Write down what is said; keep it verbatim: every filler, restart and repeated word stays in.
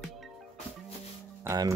I'm